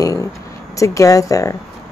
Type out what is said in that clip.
Together.